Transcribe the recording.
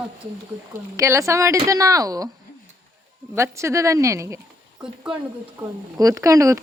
ಕುತ್ಕೊಂಡು. ಕೆಲಸ ಮಾಡಿದ್ದು ನಾವು, ಬಚ್ಚದ ಧನ್ಯನಿಗೆ. ಕುತ್ಕೊಂಡು ಕುತ್ಕೊಂಡು. ಕೂತ್ಕೊಂಡು.